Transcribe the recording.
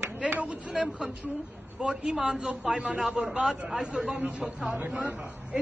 Ներողություն եմ խնդրում, որ իմ անձով պայմանավորված այսօրվա միջոցառումը։